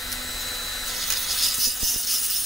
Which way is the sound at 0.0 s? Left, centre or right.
Centre.